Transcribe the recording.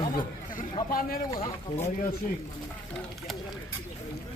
Kapağın nereye koy? Kolay gelsin.